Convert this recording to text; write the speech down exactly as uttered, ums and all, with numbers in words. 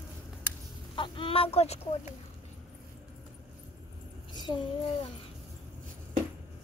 엄마 고추.